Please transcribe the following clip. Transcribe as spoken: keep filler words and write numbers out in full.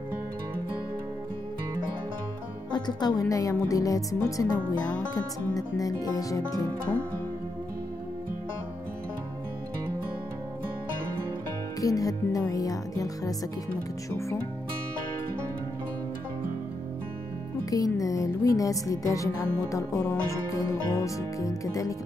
غتلقاو هنايا موديلات متنوعة، كنتمنى تنال الإعجاب ديالكم. كاين هاد النوعية ديال الخراسه كيف ما كتشوفوا، وكاين لوينات اللي دارجين على الموضة، ال orange وكاين ال rose وكاين كذلك.